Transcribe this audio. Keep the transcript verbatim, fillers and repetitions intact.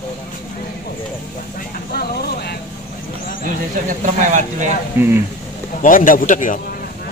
Yo sesuk nyetrem ae waduh. Heeh. Pokoknya ndak budek ya.